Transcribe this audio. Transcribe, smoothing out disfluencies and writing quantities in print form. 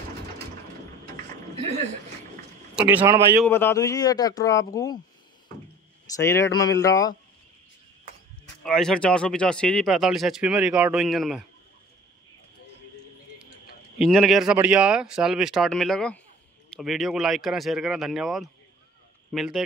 तो किसान भाइयों को बता दूं जी, ये ट्रैक्टर आपको सही रेट में मिल रहा। आइसर 485 जी, 45 HP में, रिकार्डो इंजन में, इंजन गियर से बढ़िया है, सेल्फ स्टार्ट मिलेगा। तो वीडियो को लाइक करें, शेयर करें, धन्यवाद। मिलते हैं।